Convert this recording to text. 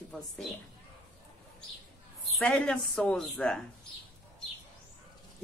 Você é. Célia Souza.